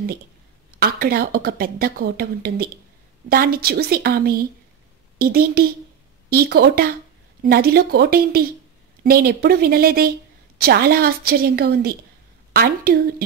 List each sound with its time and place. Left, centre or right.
0.7 s a woman's voice: right